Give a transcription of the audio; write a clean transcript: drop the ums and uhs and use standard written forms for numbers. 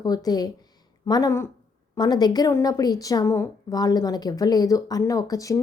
పోతే మనం మన దగ్గర ఉన్నప్పుడు ఇచ్చాము, వాళ్ళు మనకి ఇవ్వలేదు అన్న ఒక చిన్న.